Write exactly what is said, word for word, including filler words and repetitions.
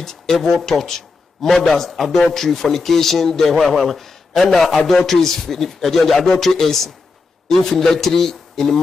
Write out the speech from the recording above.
Evil thought, murders, adultery, fornication, the ɛna adultery is, ɛdeɛ, adultery is infidelity in.